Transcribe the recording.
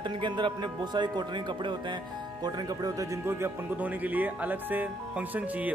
Cotton के अंदर अपने बहुत सारे कॉटन के कपड़े होते हैं, जिनको कि अपन को धोने के लिए अलग से फंक्शन चाहिए।